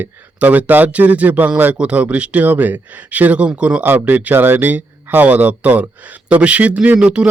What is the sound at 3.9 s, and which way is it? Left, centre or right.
A man's voice, right.